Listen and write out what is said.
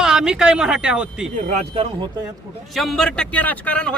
आम्ही काय मराठे आहोत ती. राजकारण होतं यात कुठं? 100% राजकारण.